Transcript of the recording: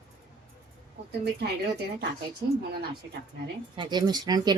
कोथिंबीर ठायले होते ना टाकायची, म्हणून असे टाकणार आहे. जे मिश्रण केलं.